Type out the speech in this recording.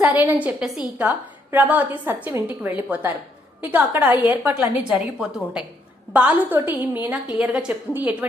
సరేనని చెప్పేసి ఇక ప్రభావతి సత్యం ఇంటికి వెళ్ళిపోతారు. ఇక అక్కడ ఏర్పాట్లన్నీ జరిగిపోతూ ఉంటాయి. బాలుతోటి మీనా క్లియర్గా చెప్తుంది, ఎటువంటి